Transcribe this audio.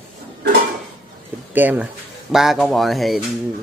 Thịt kem nè, ba con bò này thì.